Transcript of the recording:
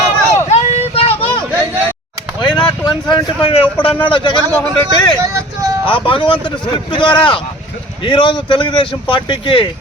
Why not 175 ఎప్పుడన్నాడో Jaganmohan Reddy, ఆ భగవంతుడి script ద్వారా ఈ రోజు తెలుగుదేశం పార్టీకి.